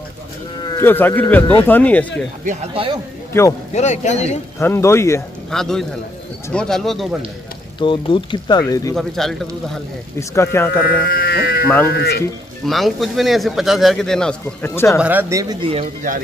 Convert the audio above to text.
क्यों साकिर भैया, दो थान ही है इसके? अभी हाल तो आयो। क्यों? क्यों रे, क्या दे रही? थन दो ही है। हाँ, दो ही थन है। अच्छा। दो चालू है, दो बंद है। तो दूध कितना दे रही है? दूध अभी 4 लीटर दूध हाल है। इसका क्या कर रहे हैं मांग इसकी? मांग कुछ भी नहीं, ऐसे 50,000 के देना उसको। अच्छा। वो तो भरा दे भी दिए, वो तो जा रही।